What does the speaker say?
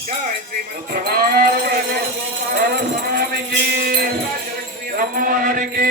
స్వామికి, అమ్మవారికి.